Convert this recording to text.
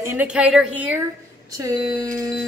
Indicator here to